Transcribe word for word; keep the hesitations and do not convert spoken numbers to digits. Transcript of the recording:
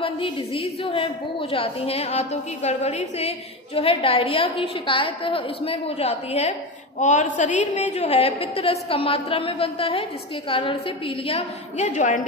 संबंधी डिजीज जो है वो हो जाती हैं। आंतों की गड़बड़ी से जो है डायरिया की शिकायत इसमें हो जाती है और शरीर में जो है पित्त रस कम मात्रा में बनता है, जिसके कारण से पीलिया या जॉइंटिस।